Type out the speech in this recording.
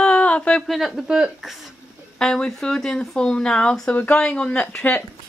I've opened up the books and we've filled in the form now, so we're going on that trip.